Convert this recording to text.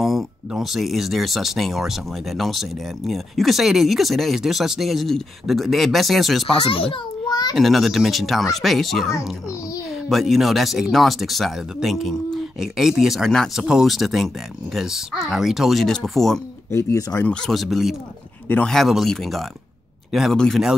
Don't say is there such thing or something like that. Don't say that. You know, you can say it. You can say that. Is there such thing as the best answer is possibly in another dimension, time, or space. Yeah, you know. But you know, that's agnostic side of the thinking. Atheists are not supposed to think that, because I already told you this before. Atheists are supposed to believe. They don't have a belief in God. They don't have a belief in